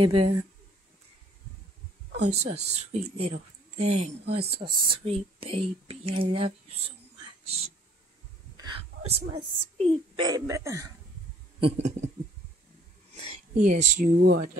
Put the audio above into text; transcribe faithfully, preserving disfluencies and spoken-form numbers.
Baby. Oh, it's a sweet little thing. Oh, it's a sweet baby. I love you so much. Oh, it's my sweet baby. Yes, you are.